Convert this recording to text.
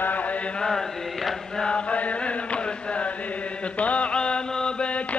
عمادي يا ابن خير المرسلين. طعنوا بك.